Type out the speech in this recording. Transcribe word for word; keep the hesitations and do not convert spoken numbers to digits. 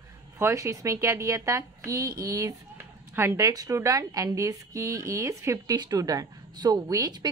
First इसमें क्या दिया था? K is hundred student and this k is fifty student. So which.